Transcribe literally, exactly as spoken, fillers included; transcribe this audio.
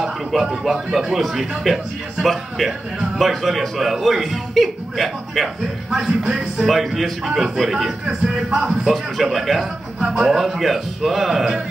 Quatro, quatro, quatro, quatorze. Mas olha só, oi. Mas e esse microfone aqui? Posso puxar pra cá? Olha só.